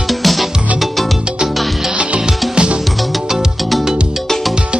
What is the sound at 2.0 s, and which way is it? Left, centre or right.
Music, right.